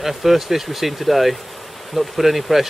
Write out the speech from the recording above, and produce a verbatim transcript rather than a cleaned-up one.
Our first fish we've seen today. Not to put any pressure.